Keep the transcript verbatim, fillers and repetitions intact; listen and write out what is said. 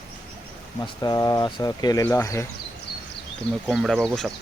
मस्त असं केलेलं आहे. तुम्ही कोंबड्या बघू शकता.